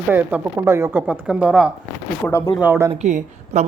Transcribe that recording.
తప్పకుండా ఈ యొక్క పథకం ద్వారా మీకు డబ్బులు రావడానికి ప్రభుత్వం.